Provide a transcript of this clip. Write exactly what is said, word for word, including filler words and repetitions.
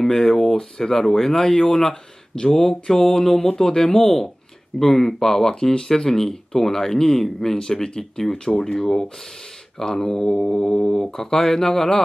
盟をせざるを得ないような状況の下でも、分派は禁止せずに党内にメンシェビキっていう潮流を、あのー、抱えながら。